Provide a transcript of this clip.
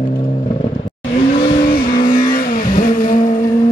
(no speech)